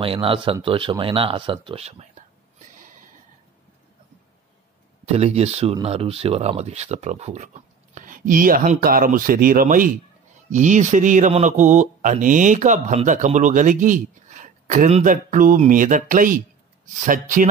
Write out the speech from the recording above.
సంతోషమైన అసంతోషమైన తెలియజేస్తూ ఉన్నారు శివరామదీక్షిత ప్రభువులు. ఈ అహంకారము శరీరమై ఈ శరీరమునకు అనేక బంధకములు కలిగి క్రిందట్లు మీదట్లై సచ్చిన.